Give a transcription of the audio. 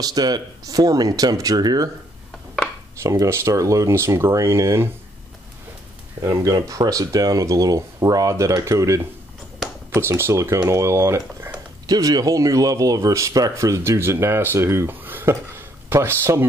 Just at forming temperature here. So I'm going to start loading some grain in, and I'm going to press it down with a little rod that I coated, put some silicone oil on it. Gives you a whole new level of respect for the dudes at NASA who, by some